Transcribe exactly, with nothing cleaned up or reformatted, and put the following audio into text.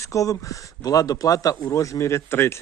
Військовим була доплата у розмірі тридцять.